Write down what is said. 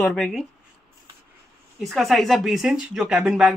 रुपये की। इसका साइज है 20 इंच, जो कैबिन बैग।